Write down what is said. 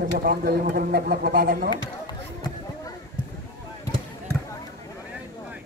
පන්දුව යොමු කරන ලකුණක් ලබා ගන්නවා.